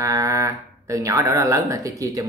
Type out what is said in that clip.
Từ nhỏ đổ ra lớn là tôi chia cho.